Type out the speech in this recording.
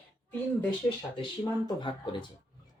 তিন দেশের সাথে সীমান্ত ভাগ করেছে।